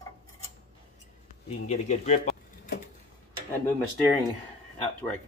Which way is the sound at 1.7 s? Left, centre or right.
Left.